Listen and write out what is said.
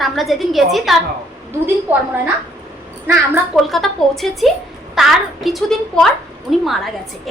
আমরা যেদিন গেছি তার দুদিন পর মনে হয় না, না আমরা কলকাতা পৌঁছেছি তার কিছুদিন পর উনি মারা গেছে।